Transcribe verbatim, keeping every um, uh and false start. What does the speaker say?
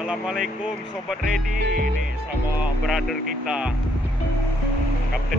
Assalamualaikum Sobat Ready, ini sama brother kita Kapten.